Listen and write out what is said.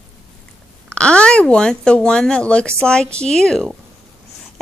I want the one that looks like you.